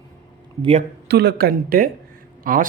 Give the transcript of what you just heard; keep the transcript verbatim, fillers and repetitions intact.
వ్యక్తుల కంటే.